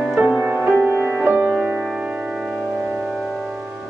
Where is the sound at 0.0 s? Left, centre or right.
Centre.